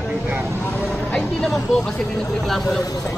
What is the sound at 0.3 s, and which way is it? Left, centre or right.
Vehicle, right.